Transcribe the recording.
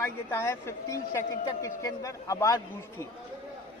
देता है, 15 सेकंड तक इसके अंदर आवाज़ गूंजती है।